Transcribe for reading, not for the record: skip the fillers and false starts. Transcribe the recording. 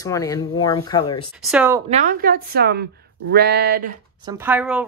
One in warm colors. So now I've got some red, some Pyrrole